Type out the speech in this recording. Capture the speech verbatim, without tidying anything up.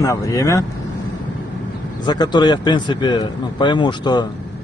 На время, за которое я, в принципе, ну, пойму, что.